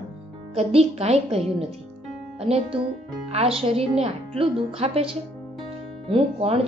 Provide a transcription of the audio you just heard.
કદી કાંઈ કહ્યું નથી અને તું આ શરીરને આટલું દુઃખ આપે છે. હું કોણ?